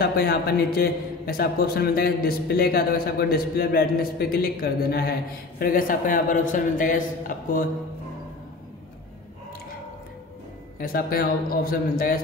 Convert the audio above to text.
आपको यहाँ पर नीचे ऐसा आपको ऑप्शन मिलता है डिस्प्ले का, तो वैसे आपको डिस्प्ले ब्राइटनेस पे क्लिक कर देना है। फिर गाइस आपको यहाँ पर ऑप्शन मिलता है आपको ऐसा आपको यहाँ ऑप्शन मिलता है।